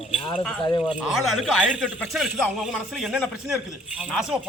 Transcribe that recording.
நாடகத்துக்கு கதை வரணும். ஆள் ஆளுக்கு 1008 பிரச்சனை இருக்குது. அவங்க அவங்க மனசுல என்னென்ன பிரச்சனை இருக்குது. நாசமா.